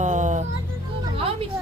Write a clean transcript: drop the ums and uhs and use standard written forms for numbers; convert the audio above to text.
마음이.